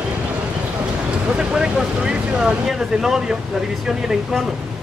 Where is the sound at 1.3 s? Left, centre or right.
Centre.